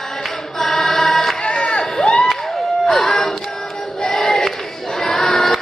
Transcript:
I'm gonna let it shine.